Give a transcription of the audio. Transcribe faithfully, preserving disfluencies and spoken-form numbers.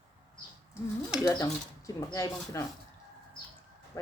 อืมเหลือจังชิ้นบักใหญ่บ้างพี่น้อง